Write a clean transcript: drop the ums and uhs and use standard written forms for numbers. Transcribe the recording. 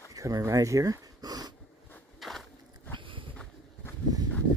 Coming right here.